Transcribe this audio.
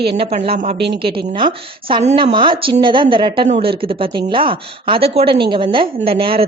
என்ன பண்ணலாம் அப்படின்னு கேட்டிங்கன்னா, சன்னமாக சின்னதாக அந்த ரெட்டை நூல் இருக்குது பார்த்தீங்களா, அதை கூட நீங்கள் வந்து இந்த நேரத்தில்.